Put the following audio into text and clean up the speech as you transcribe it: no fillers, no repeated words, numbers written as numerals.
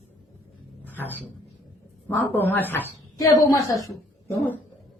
শাশু, মা বৌমা শাশু। কে বৌমা শাশু? তোমার।